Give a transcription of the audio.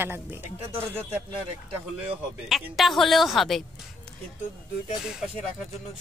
লাগবে। একটা দরজাতে আপনার একটা হলেও হবে, একটা হলেও হবে, কিন্তু দুইটা দুই পাশে রাখার জন্য।